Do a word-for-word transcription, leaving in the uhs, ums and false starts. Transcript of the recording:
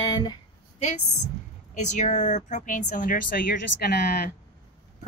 And this is your propane cylinder. So you're just gonna